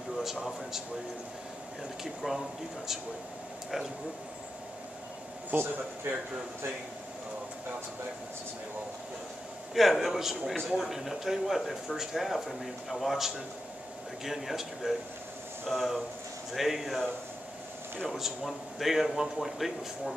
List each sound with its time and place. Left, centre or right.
0.2 s a man's voice: centre
2.2 s a man's voice: centre
5.5 s speech: right
9.8 s a man's voice: centre
18.0 s speech: centre